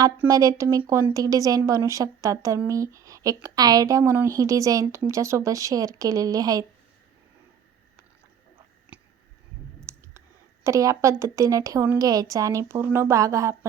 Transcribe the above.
आतमध्ये तुम्ही कोणती डिझाईन बनवू शकता. तर मी एक आयडिया म्हणून ही डिझाईन तुमच्यासोबत शेअर केलेली आहे. तर या पद्धतीने ठेवून घ्यायचं आणि पूर्ण भाग हा आपण.